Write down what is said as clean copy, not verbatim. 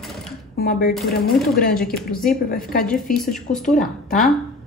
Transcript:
Uma abertura muito grande aqui pro zíper, vai ficar difícil de costurar, tá?